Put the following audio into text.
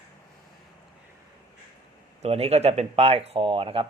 ตัวนี้ก็จะเป็นป้ายคอนะครับ